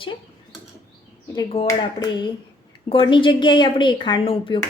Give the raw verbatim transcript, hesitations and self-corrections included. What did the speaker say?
છે. એટલે ગોળ આપણે ગોળની જગ્યાએ આપણે ખાંડનો ઉપયોગ.